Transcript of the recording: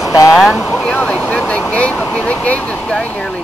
Band? Oh yeah, they said they gave this guy nearly